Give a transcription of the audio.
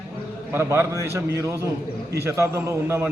మన భారతదేశం ఈరోజు ఈ శతాబ్దంలో ఉన్నామంటే.